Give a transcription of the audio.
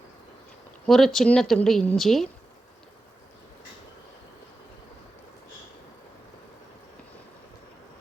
ஒரு சின்ன துண்டு இஞ்சி.